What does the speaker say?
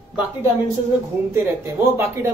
बाकी डायमेंशन में घूमते रहते हैं। वो बाकी।